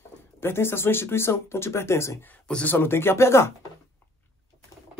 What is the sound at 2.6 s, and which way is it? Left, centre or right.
Speech, left.